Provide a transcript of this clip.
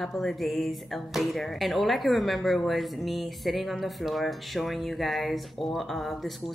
Couple of days later, and all I can remember was me sitting on the floor showing you guys all of the school